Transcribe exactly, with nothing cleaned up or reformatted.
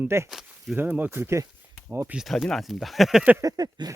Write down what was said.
요새는 뭐 그렇게 어, 비슷하진 않습니다.